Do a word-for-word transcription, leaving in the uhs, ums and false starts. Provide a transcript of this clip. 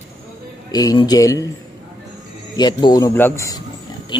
Angel, Yetbo Uno Vlogs.